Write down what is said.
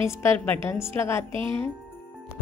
इस पर बटन्स लगाते हैं।